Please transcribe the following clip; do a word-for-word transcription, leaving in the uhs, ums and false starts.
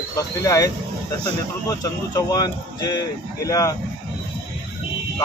बसलेले आहेत. त्यांचं नेतृत्व चंदू चव्हाण, जे गेल्या.